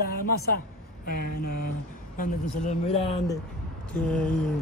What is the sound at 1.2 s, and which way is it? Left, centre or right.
Speech, left.